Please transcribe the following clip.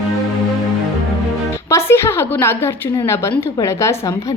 ಫಸಿಹಾ ಹಾಗೂ ನಾಗಾರ್ಜುನನ ಬಂಧು ಬಳಗ ಸಂಬಂಧ.